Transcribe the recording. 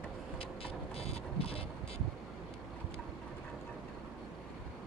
(no speech)